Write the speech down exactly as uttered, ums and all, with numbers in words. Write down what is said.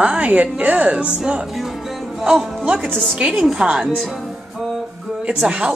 My, it is. Look. Oh, look, it's a skating pond. It's a house.